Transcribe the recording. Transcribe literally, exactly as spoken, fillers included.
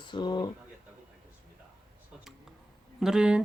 오늘은.